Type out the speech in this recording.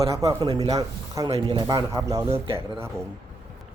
นะครับว่าข้างในมีอะไรบ้างนะครับ เราเริ่มแกะกันแล้วนะครับผม